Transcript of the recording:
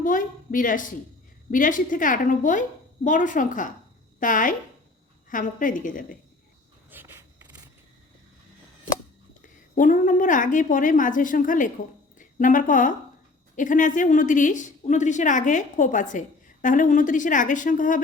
82, 82 থেকে 98 বড় সংখ্যা, তাই হামুকটা এদিকে যাবে। 15 নম্বর আগে পরে মাঝের সংখ্যা লেখো। নাম্বার ক, এখানে আছে 29, 29-এর আগে খোপ আছে, তাহলে 29-এর আগের সংখ্যা হবে।